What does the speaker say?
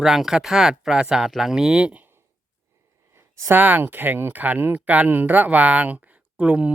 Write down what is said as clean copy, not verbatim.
รังคธาตุปราสาทหลังนี้ สร้างแข่งขันกันระหว่างกลุ่ม